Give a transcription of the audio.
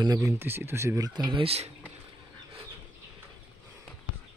Nabuntis ito si Berta, guys.